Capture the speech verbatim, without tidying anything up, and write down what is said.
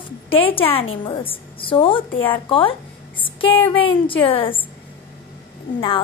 Dead animals. So they are called scavengers. Now.